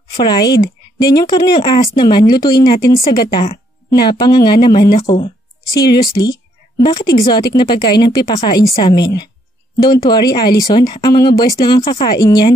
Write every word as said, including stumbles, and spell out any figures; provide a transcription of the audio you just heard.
Fried. Then yung karne ng ahas naman, lutuin natin sa gata. Napanganga naman ako. Seriously? Bakit exotic na pagkain ang pipakain sa amin? Don't worry, Allison, ang mga boys lang ang kakain yan.